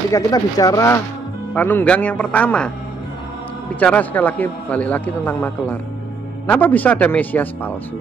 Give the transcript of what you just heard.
Ketika kita bicara panunggang yang pertama, bicara sekali lagi, balik lagi tentang makelar. Kenapa bisa ada Mesias palsu?